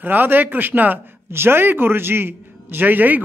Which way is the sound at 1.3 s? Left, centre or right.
Right.